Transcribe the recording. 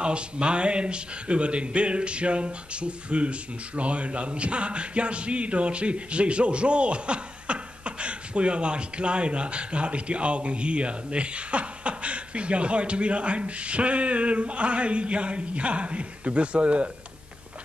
Aus Mainz über den Bildschirm zu Füßen schleudern. Ja, ja, Sie dort, Sie, so, so. Früher war ich kleiner, da hatte ich die Augen hier. Ne? Bin ja heute wieder ein Schelm. Ei, ei, ei. Du bist heute.